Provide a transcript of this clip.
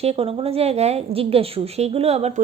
কোনো কোনো জায়গায় জিজ্ঞাসু, সেইগুলো আবার।